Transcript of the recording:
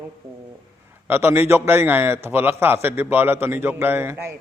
หลวงปู่ แล้วตอนนี้ยกได้ยังไงพอรักษาเสร็จเรียบร้อยแล้วตอนนี้ยกได้ ได้